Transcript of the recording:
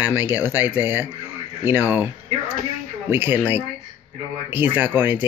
I get with Isaiah, you know, we can, like, he's not going to